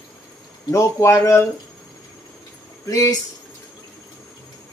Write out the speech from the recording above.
No quarrel. Please.